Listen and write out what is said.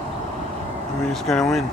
And we just gotta win.